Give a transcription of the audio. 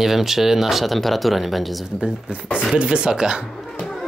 Nie wiem, czy nasza temperatura nie będzie zbyt, zbyt wysoka.